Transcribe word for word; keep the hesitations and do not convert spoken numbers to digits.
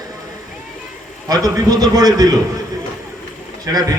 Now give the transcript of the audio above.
হয়তো বিপদে পড়ে দিল, সেটা ভিন্ন।